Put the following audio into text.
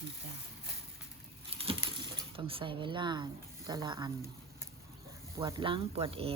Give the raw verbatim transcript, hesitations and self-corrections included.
นี่จ้ะ ต้องใช้เวลาแต่ละอัน ปวดหลังปวดเอ